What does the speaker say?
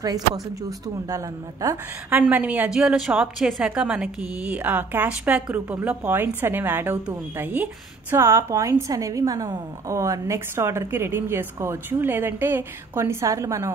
Price కోసం చూస్తూ ఉండాలన్నమాట. అండ్ మనం ఈ అజియోలో షాప్ చేశాక మనకి క్యాష్ బ్యాక్ రూపంలో పాయింట్స్ అనేవి యాడ్ అవుతూ ఉంటాయి. సో ఆ పాయింట్స్ అనేవి మనం నెక్స్ట్ ఆర్డర్కి రెడీమ్ చేసుకోవచ్చు. లేదంటే కొన్నిసార్లు మనం